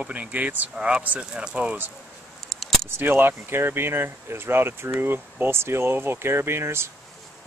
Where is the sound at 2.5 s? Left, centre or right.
Centre.